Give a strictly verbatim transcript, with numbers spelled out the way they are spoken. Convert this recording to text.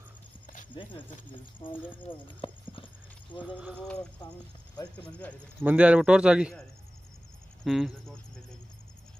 देख लेते हैं। हाँ देख लो, वो देख लो, वो सामने। बाइक के बंदे आ रहे थे, बंदे आ रहे, वो टॉर्च आ गई। हम्म। टॉर्च ले लेगी।